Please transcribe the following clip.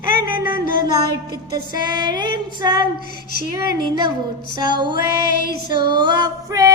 And then on the night with the setting sun, she ran in the woods away, so afraid.